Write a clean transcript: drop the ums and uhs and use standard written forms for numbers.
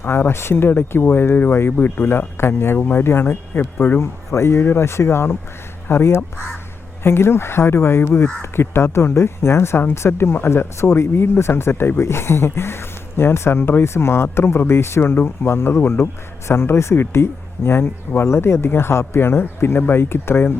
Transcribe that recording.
ആ റഷിന്റെ ഇടയ്ക്ക് പോയാലൊരു വൈബ് കിട്ടില്ല. കന്യാകുമാരിയാണ്, എപ്പോഴും ഈ ഒരു റഷ് കാണും, അറിയാം. എങ്കിലും ആ ഒരു വൈബ് കിട്ടാത്തതുകൊണ്ട് ഞാൻ സൺസെറ്റ് അല്ല സോറി, വീണ്ടും സൺസെറ്റായി പോയി. ഞാൻ സൺറൈസ് മാത്രം പ്രതീക്ഷിച്ചുകൊണ്ടും വന്നതുകൊണ്ടും സൺറൈസ് കിട്ടി. ഞാൻ വളരെയധികം ഹാപ്പിയാണ്. പിന്നെ ബൈക്ക് ഇത്രയും